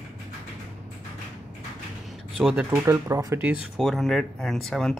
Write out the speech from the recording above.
So the total profit is 407.